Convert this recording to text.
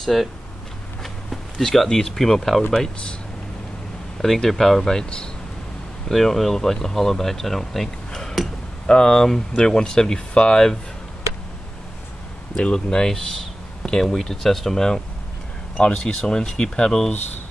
Set. Just got these Primo Powerbites. I think they're Powerbites. They don't really look like the Hollow Bites, I don't think. They're 175. They look nice. Can't wait to test them out. Odyssey Selinsky pedals.